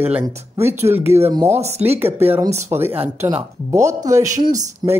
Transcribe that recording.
Wavelength, which will give a more sleek appearance for the antenna. Both versions may